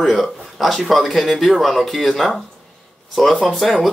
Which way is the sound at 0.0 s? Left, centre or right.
Centre.